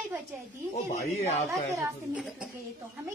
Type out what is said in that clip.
बचा है, दीन के लिए अल्लाह के रास्ते में निकल गए तो हमें।